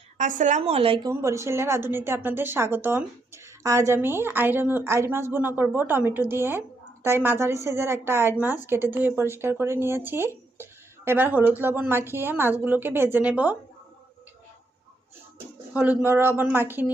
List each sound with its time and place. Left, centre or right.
0.2 s a woman's voice: right; by 13.6 s centre
15.7 s a woman's voice: centre